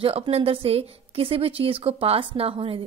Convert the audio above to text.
जो अपने अंदर से किसी भी चीज को पास ना होने दे।